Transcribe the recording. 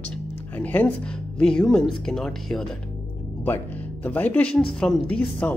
and hence we humans cannot hear that. But the vibrations from these sounds